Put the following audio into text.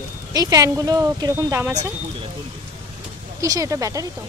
এই ফ্যানগুলো কীরকম দাম আছে? কিসে এটা ব্যাটারি তো?